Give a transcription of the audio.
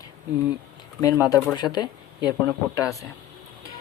Main মাদারবোর্ডের সাথে ইয়ারফোনের পোর্টটা আছে।